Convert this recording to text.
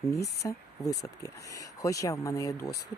Місце висадки. Хоча в мене є досвід.